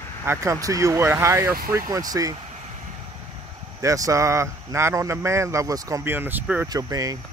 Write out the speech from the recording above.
I come to you with a higher frequency that's not on the man level. It's going to be on the spiritual being.